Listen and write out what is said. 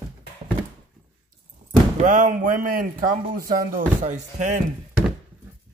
Brown women Kambu sandals size 10.